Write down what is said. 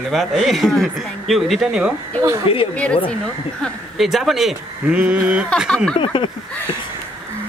धन्यवाद है। यो रिटर्नै हो? यो मेरो चिन हो। A Japan A.